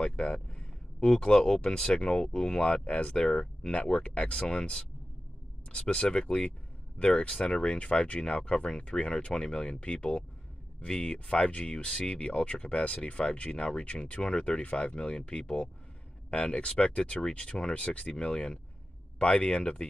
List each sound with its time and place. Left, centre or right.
0.0 s a sound: left
1.1 s speech: centre
2.7 s speech: left